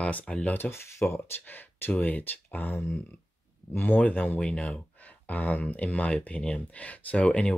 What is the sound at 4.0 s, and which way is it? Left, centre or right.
Speech, left.